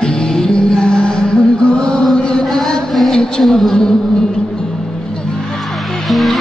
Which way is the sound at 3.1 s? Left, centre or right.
Left.